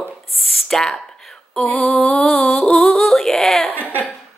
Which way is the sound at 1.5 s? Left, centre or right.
Centre.